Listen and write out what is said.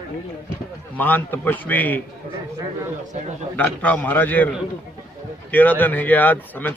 महान तपस्वी डॉक्टर महाराजेर 13 दन हेगे आज। समेत।